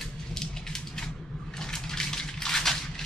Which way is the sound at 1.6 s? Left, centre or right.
Centre.